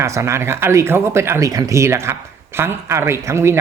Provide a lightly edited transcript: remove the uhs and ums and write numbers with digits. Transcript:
ศนะนะครับอริเขาก็เป็นอริทันทีแหละครับ ทั้งอริทั้งวิ